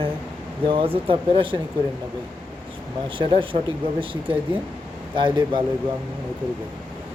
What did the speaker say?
যে অযথা পেরেশানি করেন না ভাই, ভাষাটা সঠিকভাবে শিখাই দিন, তাইলে ভালো হইব আমি মনে করি ভাই।